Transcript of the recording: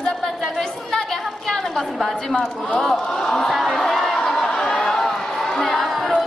반짝반짝을 신나게 함께하는 것을 마지막으로 인사를 해야 할 것 같아요. 네, 앞으로.